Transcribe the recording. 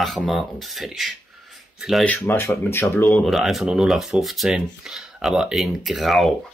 Machen wir und fertig. Vielleicht mache ich was mit Schablon oder einfach nur 0815, aber in Grau.